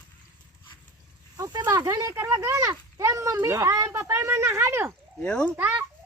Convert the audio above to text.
હું પે બાઘણ એ કરવા ગયો ને તેમ મમ્મી આ એમ પપ્પાએ મને નહાડ્યો. એવું? તા.